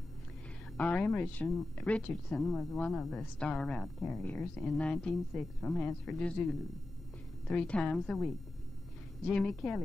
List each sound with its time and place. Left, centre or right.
0.7 s a woman's voice: centre
7.4 s a woman's voice: centre